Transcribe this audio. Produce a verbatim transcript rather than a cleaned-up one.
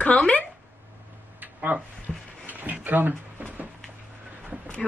Coming? Oh, coming.